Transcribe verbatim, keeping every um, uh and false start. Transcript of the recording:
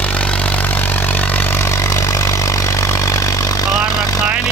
तार रखा है।